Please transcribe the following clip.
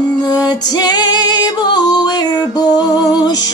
The table where bullshit.